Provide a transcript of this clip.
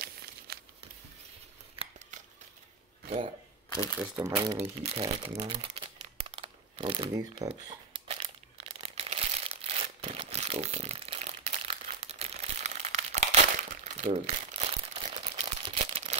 That was just the Miami Heat pack now. Open these packs. Let's open. Third.